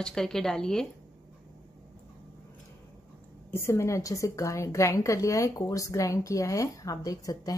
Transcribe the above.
करके डालिए। इसे मैंने अच्छे से ग्राइंड कर लिया है, कोर्स ग्राइंड किया है, आप देख सकते हैं।